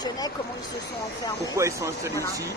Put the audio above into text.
Comment ils se sont enfermés. Pourquoi ils sont installés ici.